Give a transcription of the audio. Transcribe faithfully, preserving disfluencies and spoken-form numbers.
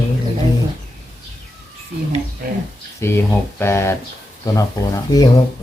ก็ดี สี่หกแปด สี่หกแปดตัวเนาะปูเนาะ สี่หก